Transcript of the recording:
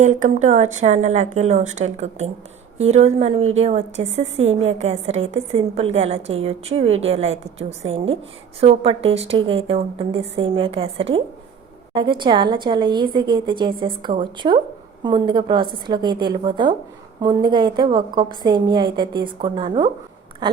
Welcome to our channel Akhil home style cooking. ఈరోజు మన video వచ్చేసి సేమియా కేసరి అయితే సింపుల్గా ఎలా చేయొచ్చు వీడియోలో అయితే చూసేయండి. సూపర్ టేస్టీగా అయితే ఉంటుంది సేమియా కేసరి. అలాగే చాలా చాలా ఈజీగా అయితే చేసేసుకోవచ్చు. ముందుగా ప్రాసెస్లోకి అయితే వెళ్ళిపోతాం. ముందుగా అయితే ఒక కప్ సేమియా అయితే తీసుకున్నాను.